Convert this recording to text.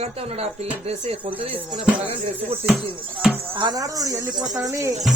ఉన్నాడు. ఆ పిల్ల డ్రెస్ కొంత తీసుకున్న పొలగాని డ్రెస్ కుట్టించింది. ఆనాడు వెళ్ళిపోతానని.